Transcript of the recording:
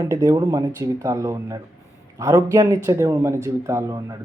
దేవుడు మన జీవితాల్లో ఉన్నాడు. ఆరోగ్యాన్ని ఇచ్చే దేవుడు మన జీవితాల్లో ఉన్నాడు.